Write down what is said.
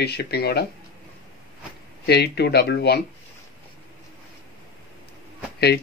ஷிப்பிங்கோட 8211. 8.